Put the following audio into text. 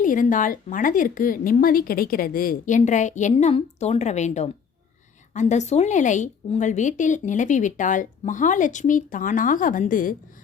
இருந்தால் மனதிற்கு நிம்மதி கிடைக்கிறது என்ற எண்ணம் தோன்ற வேண்டும். அந்த சூழ்நிலை உங்கள் வீட்டில் நிலவிவிட்டால் மகாலட்சுமி தானாக வந்து